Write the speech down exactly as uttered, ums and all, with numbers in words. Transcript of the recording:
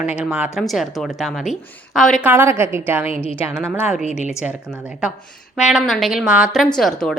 ഉണ്ടെങ്കിൽ മാത്രം ചേർത്ത് കൊടുത്താൽ മതി. ആ ഒരു കളറൊക്കെ കിട്ടാൻ വേണ്ടിയിട്ടാണ് നമ്മൾ ആ ഒരു രീതിയിൽ ചേർക്കുന്നത് കേട്ടോ. വേണമെന്നുണ്ടെങ്കിൽ മാത്രം ചേർത്ത് കൊടുത്താൽ.